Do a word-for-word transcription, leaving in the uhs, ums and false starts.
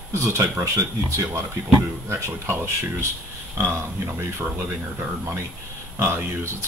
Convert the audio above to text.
This is a type brush that you'd see a lot of people who actually polish shoes, um, you know, maybe for a living or to earn money, uh, use. It's